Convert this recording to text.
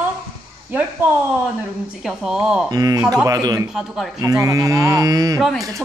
10번을 움직여서 바로 그 앞에 있는 바둑알을 가져가라. 그러면 이제.